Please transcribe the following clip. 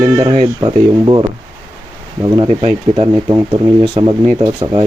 Cylinder head pati yung bore. Bago natin pahigpitan itong tornilyo sa magneto at saka